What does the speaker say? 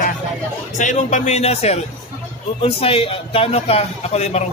Sa imong paminaw, sir, unsay kano ka ako di marong.